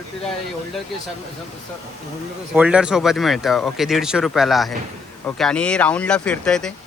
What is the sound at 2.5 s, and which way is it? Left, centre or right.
Speech, centre.